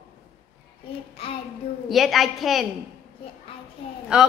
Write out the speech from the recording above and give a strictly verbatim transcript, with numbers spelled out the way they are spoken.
Yes, I do. Yes, I can. Yes, I can.